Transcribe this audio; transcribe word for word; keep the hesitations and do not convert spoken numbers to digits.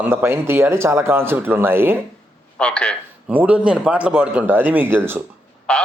వంద పైన తీయాలి, చాలా కాన్సెప్ట్లు ఉన్నాయి. ఓకే. మూడోది నేను పాటలు పాడుతుంటా, అది మీకు తెలుసు.